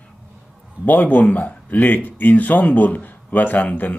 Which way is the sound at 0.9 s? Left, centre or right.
Left.